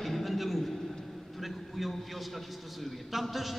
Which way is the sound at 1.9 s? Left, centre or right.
Centre.